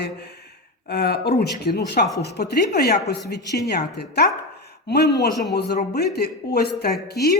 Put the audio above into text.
Ручки. Ну, шафу ж потрібно якось відчиняти, так? Ми можемо зробити ось такі.